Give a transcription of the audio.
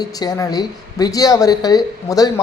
சேனலில் விஜய் அவர்கள் முதல்.